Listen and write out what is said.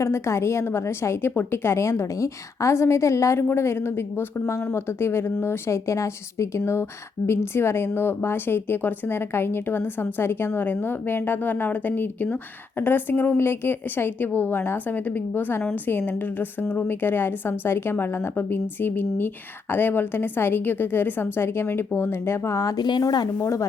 കിടന്ന് കരയാന്ന് പറഞ്ഞു. ശൈത്യ പൊട്ടി കരയാൻ തുടങ്ങി. ആ സമയത്ത് എല്ലാവരും കൂടെ വരുന്നു. ബിഗ് ബോസ് കുടുംബാംഗങ്ങൾ മൊത്തത്തിൽ വരുന്നു. ശൈത്യനെ ആശ്വസിപ്പിക്കുന്നു. ബിൻസി പറയുന്നു, ബാ ശൈത്യ കുറച്ച് നേരം കഴിഞ്ഞിട്ട് വന്ന് സംസാരിക്കാമെന്ന് പറയുന്നു. വേണ്ടാന്ന് പറഞ്ഞാൽ അവിടെ തന്നെ ഇരിക്കുന്നു. ഡ്രസ്സിങ് റൂമിലേക്ക് ശൈത്യ പോവുകയാണ്. ആ സമയത്ത് big boss announce ചെയ്യുന്നുണ്ട് ഡ്രസ്സിങ് റൂമിൽ കയറി ആരും സംസാരിക്കാൻ പാടില്ലെന്ന്. അപ്പോൾ ബിൻസി, ബിന്നി, അതേപോലെ തന്നെ സരികയൊക്കെ കയറി സംസാരിക്കാൻ വേണ്ടി പോകുന്നുണ്ട്. അപ്പോൾ ആദിലേനോട് അനുമോള്